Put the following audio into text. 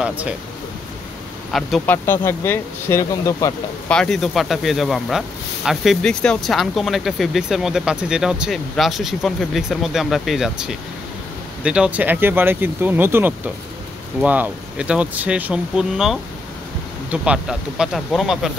আছে। আর দোপাট্টা থাকবে সেরকম দোপাট্টা, পার্টি দোপাট্টা পেয়ে যাবো আমরা। আর ফেব্রিক্সটা হচ্ছে আনকমন একটা ফেব্রিক্সের মধ্যে পাচ্ছি, যেটা হচ্ছে ব্রাশো শিফন ফেব্রিক্সের মধ্যে আমরা পেয়ে যাচ্ছি, যেটা হচ্ছে একেবারে কিন্তু নতুনত্ব। ওয়াও, এটা হচ্ছে সম্পূর্ণ দোপাট্টা, দোপাট্টা বড় মাপের।